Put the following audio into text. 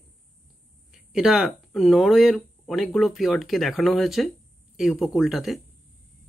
এটা নরওয়ের অনেকগুলো ফিয়র্ডকে দেখানো হয়েছে এই উপকূলটাতে।